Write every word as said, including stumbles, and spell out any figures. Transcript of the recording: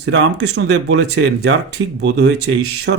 শ্রীরামকৃষ্ণদেব বলেছেন, যার ঠিক বোধ হয়েছে ঈশ্বর।